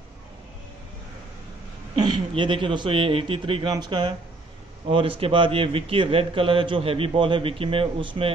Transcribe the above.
ये देखिए दोस्तों, ये 83 ग्राम्स का है। और इसके बाद ये विक्की रेड कलर है, जो हैवी बॉल है विक्की में, उसमें।